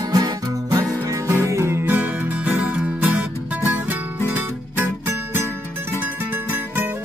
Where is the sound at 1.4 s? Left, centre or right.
Right.